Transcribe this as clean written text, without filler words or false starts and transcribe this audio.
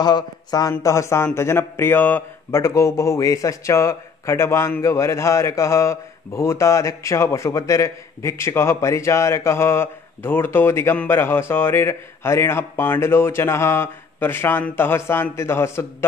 शान्तः शान्तजनप्रिय बटुको बहुवेशश्च खट्वाङ्गवरधारकः भूताध्यक्षः पशुपतिर्भिक्षुकः परिचारकः धूर्तो दिगम्बरः शौरिर्हरिणः पाण्डुलोचनः प्रशान्तः शान्तिदः शुद्धः।